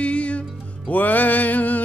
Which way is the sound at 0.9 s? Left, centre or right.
Left.